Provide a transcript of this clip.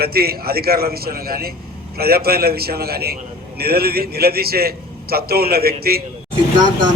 ప్రతి అధికారుల విషయంలో కానీ ప్రజాప్రతినిధుల విషయంలో కానీ నిలదీసే తత్వం ఉన్న వ్యక్తి. సిద్ధాంతాన్ని.